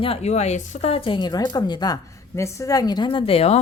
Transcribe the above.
이 아이 수다쟁이로 할 겁니다. 네, 수다쟁이를 하는데요.